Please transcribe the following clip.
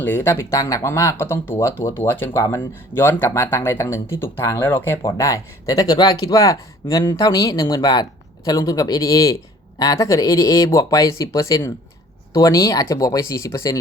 หรือถ้าผิดทางหนักมากๆก็ต้องถัวถัวถัวจนกว่ามันย้อนกลับมาทางใดทางหนึ่งที่ถูกทางแล้วเราแค่พอร์ตได้ แต่ถ้าเกิดว่าคิดว่าเงินเท่านี้ 10,000 บาท จะลงทุนกับ ADA ถ้าเกิด ADA บวกไป 10%ตัวนี้อาจจะบวกไป 40%